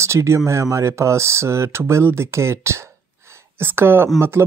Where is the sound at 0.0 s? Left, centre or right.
Right.